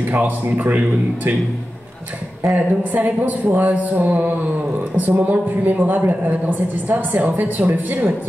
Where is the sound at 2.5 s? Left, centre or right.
Right.